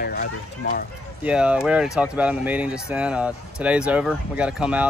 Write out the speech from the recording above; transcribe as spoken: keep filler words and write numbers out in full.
Either tomorrow. Yeah, we already talked about it in the meeting just then. Uh, today's over. We got to come out.